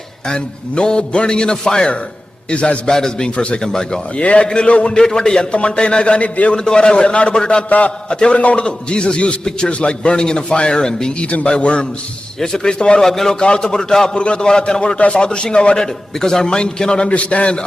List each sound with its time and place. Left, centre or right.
0.3 s a man's voice: left
2.9 s a man's voice: centre
4.2 s a man's voice: left
6.6 s a man's voice: left
7.7 s a man's voice: left
12.4 s a man's voice: centre
13.1 s a man's voice: centre
13.4 s a man's voice: left
14.9 s a man's voice: left
17.1 s a man's voice: left